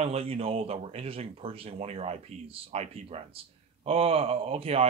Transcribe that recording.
To let you know that we're interested in purchasing one of your IP brands. Oh, okay,